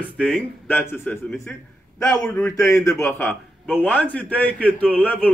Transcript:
Thing, that's a sesame seed, that would retain the bracha. But once you take it to a level